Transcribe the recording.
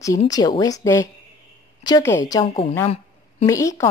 9 triệu USD. Chưa kể trong cùng năm, Mỹ còn.